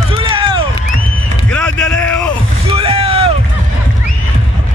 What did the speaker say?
Su Leo! Grande Leo! Su Leo!